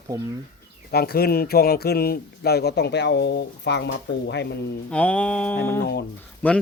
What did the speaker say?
ผม กลางคืนช่วงกลางคืนเราก็ต้องไปเอาฟางมาปูให้มัน อ๋อ ให้มันนอน เหมือน